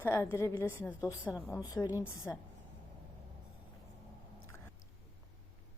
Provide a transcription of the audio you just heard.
Erdirebilirsiniz dostlarım. Onu söyleyeyim size.